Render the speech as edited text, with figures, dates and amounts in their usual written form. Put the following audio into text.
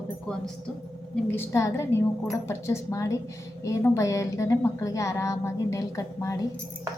ಅನ್ನಿಸ್ತು. ನಿಮ್ಗೆ ಇಷ್ಟ ಆದರೆ ನೀವು ಕೂಡ ಪರ್ಚೇಸ್ ಮಾಡಿ, ಏನೂ ಭಯ ಇಲ್ಲದೇ ಮಕ್ಕಳಿಗೆ ಆರಾಮಾಗಿ ನೇಲ್ ಕಟ್ ಮಾಡಿ.